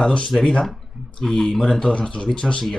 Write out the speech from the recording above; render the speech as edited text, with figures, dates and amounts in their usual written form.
A 2 de vida y mueren todos nuestros bichos y